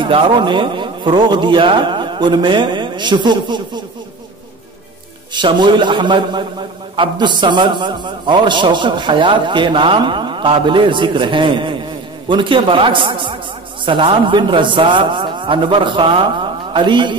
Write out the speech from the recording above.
निगारों ने फ़रोग़ दिया, उनमें शुफुक, शमूएल अहमद, अब्दुस समद और शौकत हयात के नाम काबिले ज़िक्र हैं। उनके बरक्स सलाम बिन रज़्ज़ाक, अनवर खां, अली।